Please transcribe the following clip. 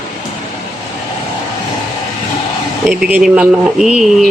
Ibigay ni Mama E.